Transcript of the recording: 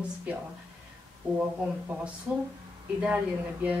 Uspjela u ovom poslu i dalje ne bježim.